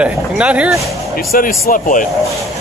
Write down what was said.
He's not here? He said he slept late.